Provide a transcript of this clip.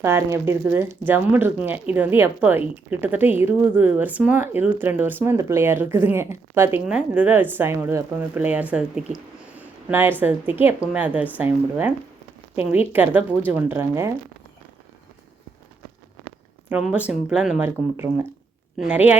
பாருங்கள் எப்படி இருக்குது, ஜம்முன்னு இருக்குங்க. இது வந்து எப்போ கிட்டத்தட்ட 20 வருஷமாக 22 வருஷமாக இந்த பிள்ளையார் இருக்குதுங்க. பார்த்திங்கன்னா இதுதான் வச்சு சாமி கும்பிடுவேன் எப்போவுமே. பிள்ளையார் சதுர்த்திக்கு, விநாயகர் சதுர்த்திக்கு எப்போவுமே அதை வச்சு சாமி கும்பிடுவேன். எங்கள் வீட்டுக்காரர் தான் பூஜை பண்ணுறாங்க. ரொம்ப சிம்பிளாக இந்த மாதிரி கும்பிட்ருவோங்க. நிறைய.